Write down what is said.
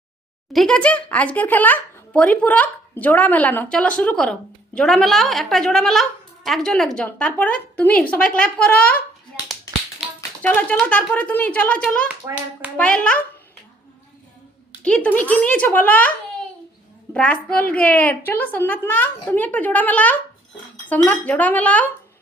ঠিক আছে, আজকের খেলা পরিপূরক জোড়া মেলানো। চলো শুরু করো। জোড়া মেলাও, একটা জোড়া মেলাও, একজন একজন। তারপরে তুমি, সবাই ক্ল্যাপ করো। চলো চলো, তারপরে তুমি, চলো চলো। পায়েল লাও। কি তুমি কি নিয়েছো বলো? Brush Colgate. চলো সোমনাথ নাও, তুমি একটা জোড়া মেলাও। সোমনাথ জোড়া মেলাও।